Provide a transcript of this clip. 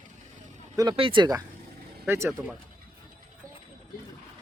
तुला प्यायचंय का? प्यायचं तुम्हाला?